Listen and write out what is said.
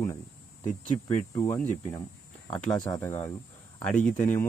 ఉన్నది, తెచ్చి పెట్టు అని చెప్పినాం. అట్లా చేత కాదు, అడిగితేనేమో.